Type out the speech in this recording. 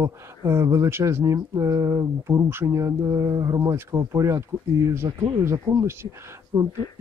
Величезні порушення громадського порядку і законності. От.